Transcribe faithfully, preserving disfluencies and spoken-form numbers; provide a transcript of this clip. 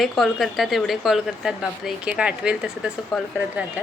Call करतात, एवढे call करतात, बापरे, एक एक आठवेल तसं तसं कॉल करत राहतात.